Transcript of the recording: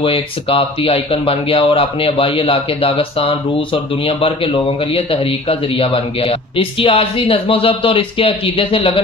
वो एक सकाफती आइकन बन गया और अपने आबाई इलाके दागिस्तान, रूस और दुनिया भर के लोगों के लिए तहरीक का जरिया बन गया। इसकी आजिज़ी, नज़्म ज़ब्त और इसके अकीदे से लगन।